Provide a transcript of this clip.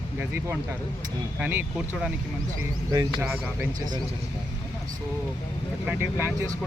గజీబో అంటారు, కానీ కూర్చోడానికి మంచి జాగా, బెంచెస్. సో అట్లాంటివి ప్లాన్ చేసుకోవడం.